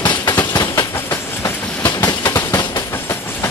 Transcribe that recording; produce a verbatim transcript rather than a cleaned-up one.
(no speech)